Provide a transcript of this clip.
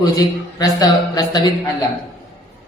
Project प्रस्तावित आणला.